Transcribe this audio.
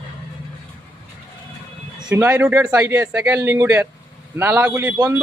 সোনাই রোডের সাইডে second link রোডের নালাগুলি বন্ধ।